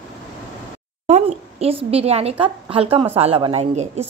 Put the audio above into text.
हम इस बिरयानी का हल्का मसाला बनाएंगे। इस